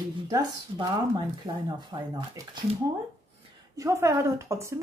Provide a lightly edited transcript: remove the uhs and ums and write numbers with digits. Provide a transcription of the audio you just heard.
Das war mein kleiner, feiner Action Haul. Ich hoffe, er hat euch trotzdem